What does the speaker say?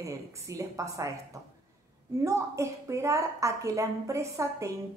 Si les pasa esto. No esperar a que la empresa te